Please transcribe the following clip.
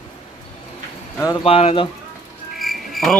Ano ito pangalan to?